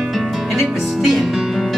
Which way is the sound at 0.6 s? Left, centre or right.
Centre.